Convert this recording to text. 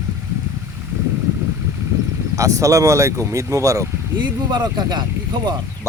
আসসালামু আলাইকুম, ঈদ মুবারক। ঈদ মুবারক কাকা, কি খবর?